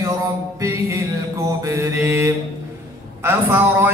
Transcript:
ربه الكبرى.